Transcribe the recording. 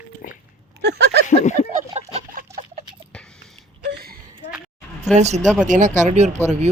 Friends, இதான் பார்த்தீங்கன்னா கரடியூர் போகிற வியூ.